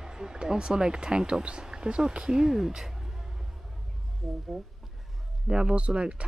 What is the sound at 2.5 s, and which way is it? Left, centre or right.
Speech, centre.